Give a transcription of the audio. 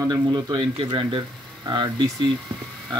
আমাদের মূলত এনকে ব্র্যান্ডের ডিসি।